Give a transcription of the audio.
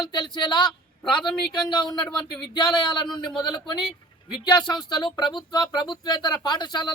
తెలిసేలా ప్రాథమికంగా ఉన్నటువంటి విద్యాలయాల నుండి మొదలుకొని విద్యా సంస్థలు, ప్రభుత్వ ప్రభుత్వేతర పాఠశాలల.